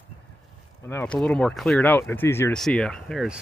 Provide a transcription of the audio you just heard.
Well, now it's a little more cleared out and it's easier to see. There's